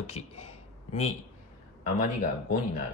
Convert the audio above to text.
時に余りが5になる。